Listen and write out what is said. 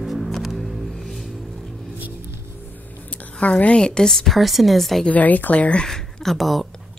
All right, this person is like very clear about